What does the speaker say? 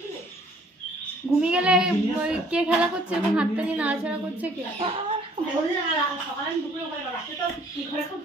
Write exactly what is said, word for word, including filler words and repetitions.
ঘুমিয়ে গেলে ওই কে খেলা করছে, এরকম হাতটা নিয়ে নাড়াচাড়া করছে কে?